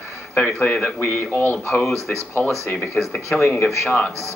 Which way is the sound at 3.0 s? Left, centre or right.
Left.